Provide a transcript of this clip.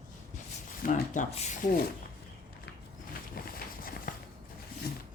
มาจับคู่